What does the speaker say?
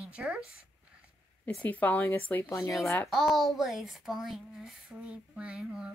Is he falling asleep on your lap? He's always falling asleep when I hold.